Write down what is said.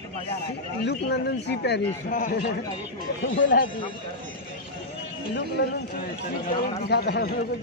Look London see Paris बोला थी। Look London सी Paris दिखाता है हम लोग को।